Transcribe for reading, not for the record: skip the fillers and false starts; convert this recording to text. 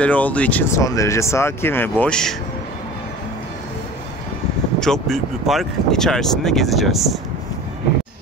Olduğu için son derece sakin ve boş. Çok büyük bir park, içerisinde gezeceğiz.